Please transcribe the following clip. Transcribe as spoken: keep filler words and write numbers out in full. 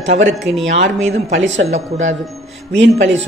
தவறுக்கு நீ யார் மீதும் பழி சொல்லக்கூடாது. வீண் பழி.